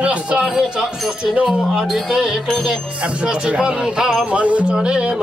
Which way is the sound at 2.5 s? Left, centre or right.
Centre.